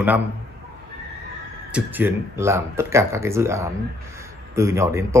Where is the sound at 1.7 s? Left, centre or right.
Centre.